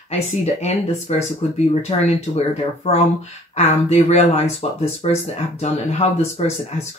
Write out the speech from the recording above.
I see the end. This person could be returning to where they're from. They realize what this person have done and how this person has